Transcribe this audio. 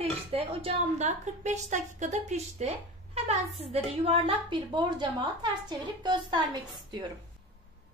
Ateşte ocağımda 45 dakikada pişti. Hemen sizlere yuvarlak bir borcama ters çevirip göstermek istiyorum.